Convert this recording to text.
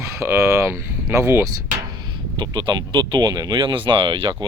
навоз. Тобто там до тони. Ну, я не знаю, як воно.